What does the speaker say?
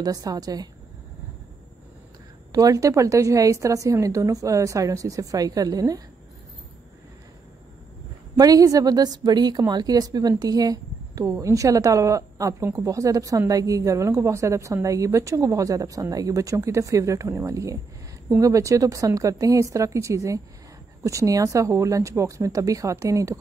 ज़बरदस्त आ जाए। तो अलटे पलटे जो है इस तरह से हमने दोनों साइडों से इसे फ्राई कर लेना है। बड़ी ही ज़बरदस्त, बड़ी ही कमाल की रेसिपी बनती है। तो इंशाअल्लाह ताला आप लोगों को बहुत ज़्यादा पसंद आएगी, घर वालों को बहुत ज़्यादा पसंद आएगी, बच्चों को बहुत ज़्यादा पसंद आएगी। बच्चों की तो फेवरेट होने वाली है, क्योंकि बच्चे तो पसंद करते हैं इस तरह की चीज़ें, कुछ नया सा हो लंच बॉक्स में तभी खाते हैं, नहीं तो।